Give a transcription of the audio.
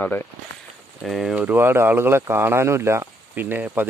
അവിടെ ഒരുപാട് ആളുകളെ കാണാനുമില്ല. പിന്നെ.